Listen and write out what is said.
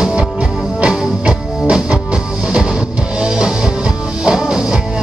(no speech)